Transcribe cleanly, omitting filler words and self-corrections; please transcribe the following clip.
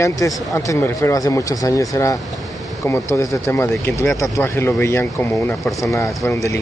Antes me refiero a hace muchos años, era como todo este tema de quien tuviera tatuaje lo veían como una persona, fuera un delincuente.